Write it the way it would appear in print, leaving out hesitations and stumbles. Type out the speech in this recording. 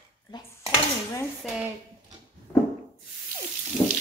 Let me rinse it.